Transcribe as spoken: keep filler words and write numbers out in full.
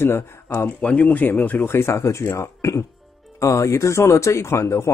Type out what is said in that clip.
呢，啊、呃，玩具目前也没有推出黑萨克巨人啊。呃，也就是说呢，这一款的话。